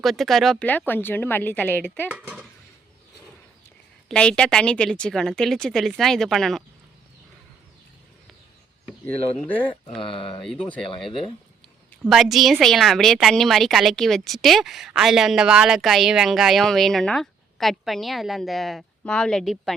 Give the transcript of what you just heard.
கொத்து கருவேப்பிலை, கொஞ்சோண்டு மல்லித்தழை எடுத்து லைட்டாக தண்ணி தெளிச்சுக்கணும். தெளித்து தெளித்து தான் இது பண்ணணும். இதில் வந்து இதுவும் செய்யலாம். இது பஜ்ஜியும் செய்யலாம். அப்படியே தண்ணி மாதிரி கலக்கி வச்சுட்டு அதில் அந்த வாழைக்காயும் வெங்காயம் வேணும்னா கட் பண்ணி அதில் அந்த மாவில் டிப் பண்ணி.